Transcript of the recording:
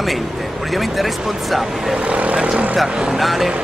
Politicamente responsabile la giunta comunale.